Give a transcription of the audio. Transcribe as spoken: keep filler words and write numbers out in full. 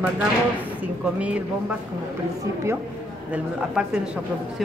Mandamos cinco mil bombas como principio, del, aparte de nuestra producción.